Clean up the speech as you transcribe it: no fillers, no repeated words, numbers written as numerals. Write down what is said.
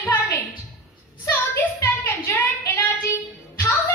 Environment. So this plant can generate energy. Thousands.